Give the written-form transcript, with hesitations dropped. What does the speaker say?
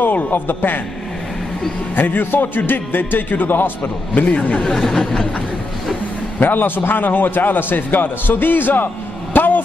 Of the pan. And if you thought you did, they'd take you to the hospital, believe me. May Allah subhanahu wa ta'ala safeguard us. So these are powerful.